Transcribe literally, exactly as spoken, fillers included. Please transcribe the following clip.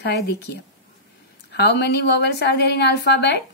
है, देखिए। How many vowels are there in alphabet?